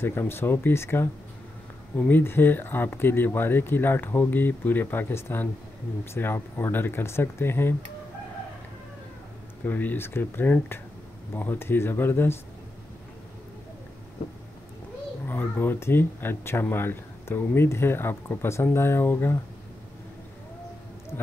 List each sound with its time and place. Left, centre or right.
0.0 s speech: left
9.7 s speech: left
15.2 s speech: left